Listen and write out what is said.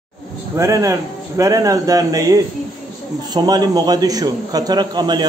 Verenel Derneği Somali Mogadishu katarak ameliyatı.